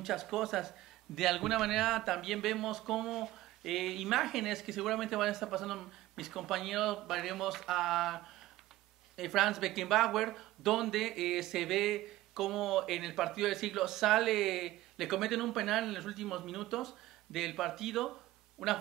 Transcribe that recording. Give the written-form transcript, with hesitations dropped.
Muchas cosas. De alguna manera también vemos como imágenes que seguramente van a estar pasando mis compañeros. Veremos a Franz Beckenbauer, donde se ve como en el partido del siglo sale, le cometen un penal en los últimos minutos del partido. Una